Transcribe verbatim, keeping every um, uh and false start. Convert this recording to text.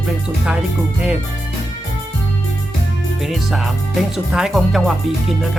เพลงสุดท้ายที่กรุงเทพ เพลงที่สามเพลงสุดท้ายของจังหวะบีกินนะค